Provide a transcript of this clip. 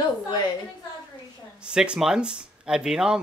No way. 6 months at VNOM,